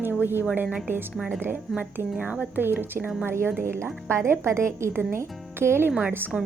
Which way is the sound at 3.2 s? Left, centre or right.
Right.